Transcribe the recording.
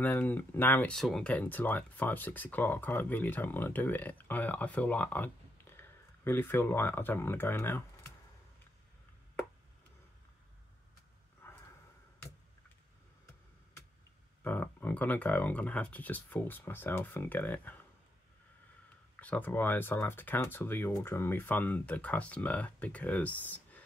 And then now it's sort of getting to like 5, 6 o'clock. I really don't want to do it. I really feel like I don't want to go now. But I'm going to go. I'm going to have to just force myself and get it. Because otherwise I'll have to cancel the order and refund the customer because